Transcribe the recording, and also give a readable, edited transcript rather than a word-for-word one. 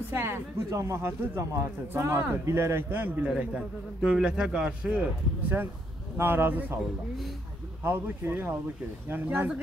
Bu cəmaatı bilərəkdən dövlətə qarşı sən narazı salırlar. Halbuki, yəni mən.